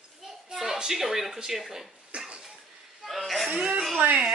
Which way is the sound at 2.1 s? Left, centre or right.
Right.